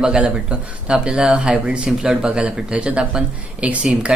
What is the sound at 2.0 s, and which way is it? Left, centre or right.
Speech, centre.